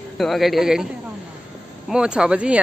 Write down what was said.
अगाडि अगाडि। म 6 बजी।